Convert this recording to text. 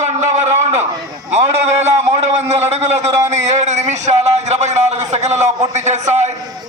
11వ round 3300 అడుగుల దూరాన్ని 7 నిమిషాల 24 సెకండ్లలో పూర్తి చేశాయి.